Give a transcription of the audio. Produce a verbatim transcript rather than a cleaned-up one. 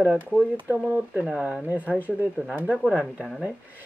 からこういったものってのはね、最初で言うとなんだこれみたいなね。